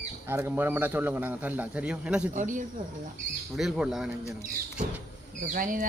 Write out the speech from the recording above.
யாருக்கும் வேணுமெண்டா சொல்லுங்க, நாங்கள் தரலாம். சரியோ? என்ன சித்தி? ஒடியல் போடலாம். ஒடியல் போடலாம். வேணாம் இங்கே. இப்போ பனி.